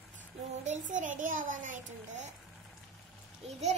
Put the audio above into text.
Noodles ready ആവാനായിട്ടുണ്ട്. ഇത്.